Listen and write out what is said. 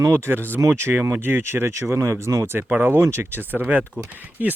Отвір змочуємо діючою речовиною знову цей поролончик чи серветку і